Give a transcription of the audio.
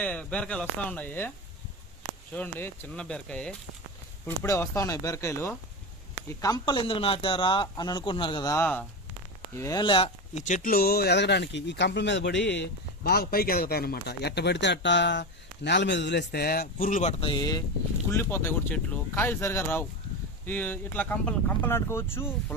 బీరకాయలు వస్తూ ఉన్నాయి చూడండి, చిన్న బీరకాయ ఇప్పుడే వస్తూ ఉన్నాయి బీరకాయలు. ఈ కంపలు ఎందుకు నాటారా అని అనుకుంటున్నారు కదా, ఇవేంలే, ఈ చెట్లు ఎదగడానికి ఈ కంపల మీద పడి బాగా పైకి ఎదగుతాయి అన్నమాట. ఎట్ట పడితే అట్ట నేల మీద వదిలేస్తే పురుగులు పడతాయి, కుళ్ళిపోతాయి కూడా చెట్లు, కాయలు సరిగా రావు. ఇట్లా కంపలు నాటుకోవచ్చు.